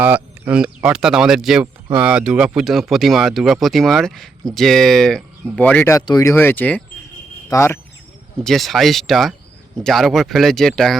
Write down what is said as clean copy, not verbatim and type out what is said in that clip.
অর্থাৎ আমাদের যে দুর্গা প্রতিমার যে বডিটা তৈরি হয়েছে তার যে সাইজটা, যার উপর ফেলে যে।